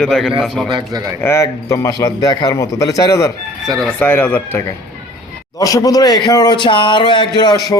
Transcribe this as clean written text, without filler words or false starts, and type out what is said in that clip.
দেখেন মাশাআল্লাহ। এক জায়গায়। একদম মাশাআল্লাহ দেখার মতো। তাহলে 4000, 4000 টাকায়। দর্শক বন্ধুরা, এখানে রয়েছে আরো এক জোড়া।